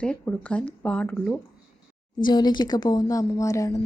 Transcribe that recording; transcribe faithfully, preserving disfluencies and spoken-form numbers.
കൊടുക്കാൻ പാടുള്ളൂ. ജോലിക്കൊക്കെ പോകുന്ന അമ്മമാരാണ്.